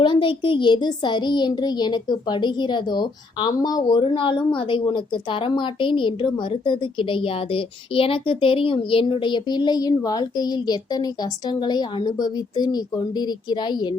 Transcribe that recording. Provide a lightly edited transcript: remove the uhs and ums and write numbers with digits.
குழந்தைக்கு எது சரி என்று எனக்கு படுகிறதோ அம்மா ஒரு நாளும் அதை உனக்கு தரமாட்டேன் என்று மறுத்தது கிடையாது. எனக்கு தெரியும் என்னுடைய பிள்ளையின் வாழ்க்கையில் எத்தனை கஷ்டங்களை அனுபவித்து நீ கொண்டிருக்கிறாய்.